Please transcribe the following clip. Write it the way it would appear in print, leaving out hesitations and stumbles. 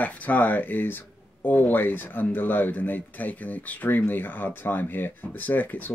Left tyre is always under load and they take an extremely hard time here. The circuit's